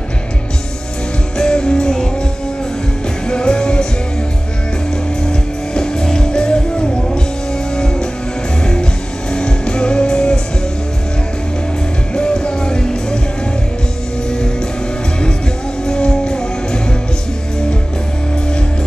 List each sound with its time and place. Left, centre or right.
1.4 s music: centre
3.3 s music: centre
5.2 s music: centre
9.3 s music: centre
12.1 s music: centre
15.8 s music: centre